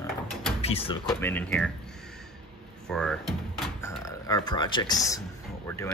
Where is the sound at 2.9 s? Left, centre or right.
Centre.